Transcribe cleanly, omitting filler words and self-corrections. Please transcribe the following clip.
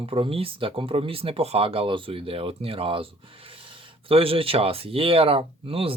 Компроміс, та компроміс не по Хагалазу йде, от ні разу. В той же час Єра, ну,